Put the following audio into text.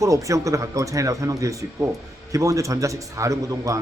풀 옵션급에 가까운 차량이라고 설명드릴 수 있고, 기본적으로 전자식 4륜 구동과.